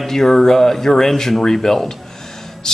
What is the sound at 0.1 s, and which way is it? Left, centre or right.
Speech, centre.